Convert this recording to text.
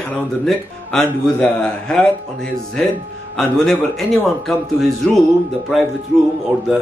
Around their neck and with a hat on his head. And whenever anyone come to his room, the private room or the